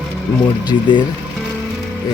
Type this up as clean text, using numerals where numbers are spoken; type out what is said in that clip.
মসজিদের।